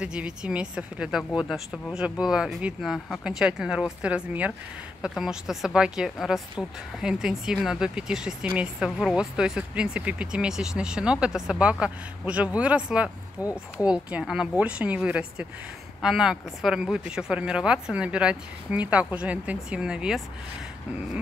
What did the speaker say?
До 9 месяцев или до года, чтобы уже было видно окончательный рост и размер, потому что собаки растут интенсивно до 5-6 месяцев в рост. То есть, вот, в принципе, 5-месячный щенок, эта собака уже выросла в холке, она больше не вырастет. Она будет еще формироваться, набирать не так уже интенсивно вес.